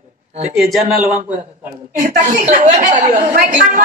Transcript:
तो एजा नलवा में कोई कर देलकै।